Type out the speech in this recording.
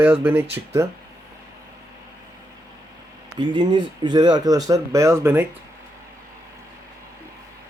Beyaz benek çıktı. Bildiğiniz üzere arkadaşlar, beyaz benek.